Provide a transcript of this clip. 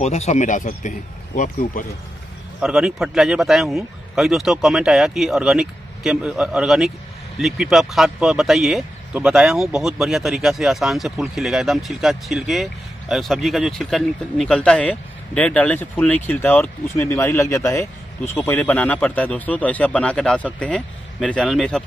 पौधा सब में डाल सकते हैं, वो आपके ऊपर है। ऑर्गेनिक फर्टिलाइजर बताया हूँ, कई दोस्तों कमेंट आया कि ऑर्गेनिक लिक्विड पर आप खाद पर बताइए, तो बताया हूँ बहुत बढ़िया तरीका से आसान से फूल खिलेगा। एकदम छिलका छिलके सब्जी का जो छिलका निकलता है डायरेक्ट डालने से फूल नहीं खिलता है और उसमें बीमारी लग जाता है, तो उसको पहले बनाना पड़ता है दोस्तों। तो ऐसे आप बना के डाल सकते हैं। मेरे चैनल में ये सब।